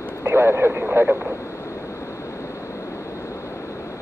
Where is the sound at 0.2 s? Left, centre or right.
Right.